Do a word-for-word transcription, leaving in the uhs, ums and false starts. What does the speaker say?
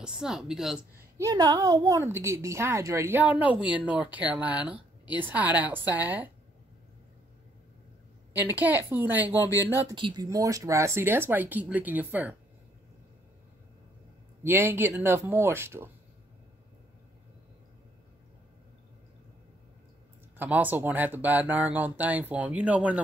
Or something, because, you know, I don't want them to get dehydrated. Y'all know we in North Carolina. It's hot outside. And the cat food ain't gonna be enough to keep you moisturized. See, that's why you keep licking your fur. You ain't getting enough moisture. I'm also gonna have to buy a darn on thing for 'em. You know, one of them